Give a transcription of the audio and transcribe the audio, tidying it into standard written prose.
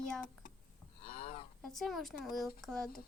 Як? А це можна викладати.